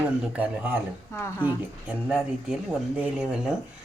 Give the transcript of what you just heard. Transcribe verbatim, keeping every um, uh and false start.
ಒಂದು ಕಾಲು ಹಾಲು. ಹೀಗೆ ಎಲ್ಲ ರೀತಿಯಲ್ಲಿ ಒಂದೇ ಲೆವೆಲ್.